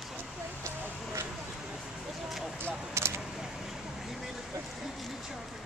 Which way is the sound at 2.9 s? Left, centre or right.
Right.